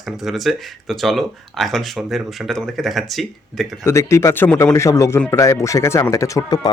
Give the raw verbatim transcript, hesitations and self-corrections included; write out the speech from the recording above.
হতে চলেছে। তো চলো, এখন সন্ধ্যের অনুষ্ঠানটা তোমাদেরকে দেখাচ্ছি, দেখতে থাকো। তো দেখতেই পাচ্ছ, মোটামুটি সব লোকজন প্রায় বসে গেছে। আমাদের একটা ছোট্ট।